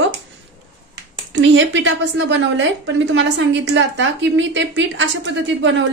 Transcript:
मी हे पिठापासून बनवलंय, पण मी तुम्हाला सांगितलं आता की मी ते पीठ अशा पद्धतीत बनवलंय.